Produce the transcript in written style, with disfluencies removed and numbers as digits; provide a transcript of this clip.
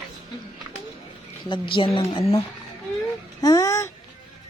Lagyan ng ano. Ha?